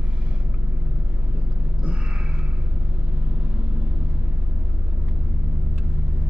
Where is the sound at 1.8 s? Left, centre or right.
Right.